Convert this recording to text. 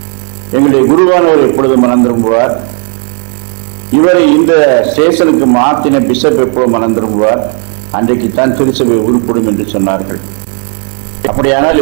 எங்களுடைய குருவானவர் எப்பொழுது மனம் திரும்புவார்? இவரை இந்த ஸ்டேஷனுக்கு மாற்றின பிஷப் எப்போது மனம் திரும்புவார்? அன்றைக்குத்தான் திருச்சபை உருப்படும் என்று சொன்னார்கள். அப்படியானால்.